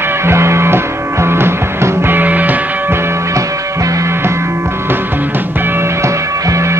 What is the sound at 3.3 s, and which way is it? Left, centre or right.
Music, right.